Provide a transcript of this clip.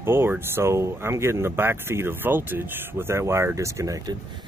Board, so I'm getting a backfeed of voltage with that wire disconnected.